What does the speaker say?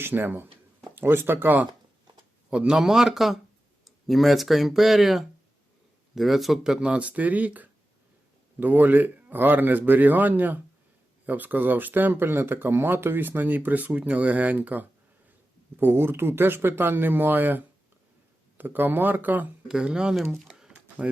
Почнемо. Ось така одна марка. Німецька імперія. 915 рік. Доволі гарне зберігання. Я б сказав, штемпельне, така матовість на ній присутня легенька. По гурту теж питань немає. Така марка. Глянемо.